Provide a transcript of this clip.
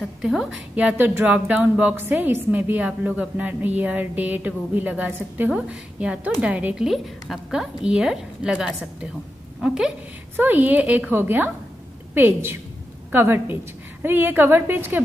सकते हो, या तो drop down box है, इसमें भी आप लोग अपना ईयर डेट वो भी लगा सकते हो, या तो डायरेक्टली आपका ईयर लगा सकते हो। ओके, सो ये एक हो गया page, cover page. अभी ये कवर पेज के